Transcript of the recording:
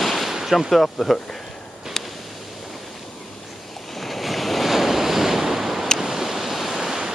Jumped off the hook.